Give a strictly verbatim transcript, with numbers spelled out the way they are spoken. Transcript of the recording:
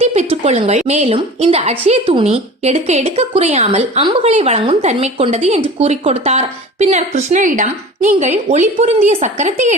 பெற்றுக்கொள்ளுங்கள். மேலும் இந்த அட்சய தூணி எடுக்க எடுக்க குறையாமல் அம்புகளை வழங்கும் தன்மை கொண்டது என்று கூறிக் கொடுத்தார். பின்னர் கிருஷ்ணரிடம், நீங்கள் ஒளி பொருந்திய சக்கரத்தை